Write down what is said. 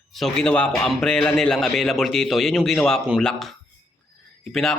So ginawa ko, umbrella nilang available dito. Yan yung ginawa kong lock. Ipinako.